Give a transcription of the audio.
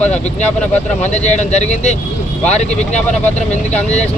విజ్ఞాపన పత్రం అందజేయడం జరిగింది. వారికి విజ్ఞాపన పత్రం ఎందుకు అందజేసిన